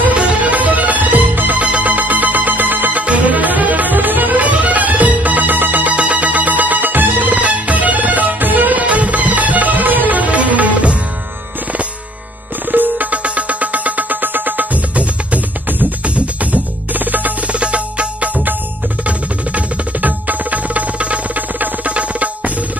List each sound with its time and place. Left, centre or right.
0.2 s music: right
1.6 s music: right
3.0 s music: right
5.9 s music: right
8.8 s music: right
12.7 s music: right
16.9 s music: right
17.5 s music: right